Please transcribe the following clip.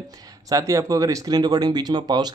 साथ ही आपको अगर स्क्रीन रिकॉर्डिंग बीच में पॉज